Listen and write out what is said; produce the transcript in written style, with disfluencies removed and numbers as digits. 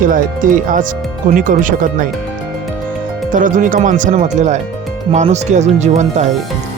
केलं आहे ते आज कोणी करू शकत नाही. तर अजून एका माणसानं म्हटलेलं आहे, माणुसकी अजून जिवंत आहे.